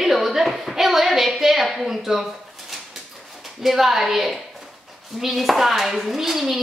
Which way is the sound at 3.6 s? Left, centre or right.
Centre.